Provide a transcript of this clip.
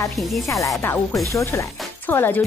平静下来，把误会说出来，错了就。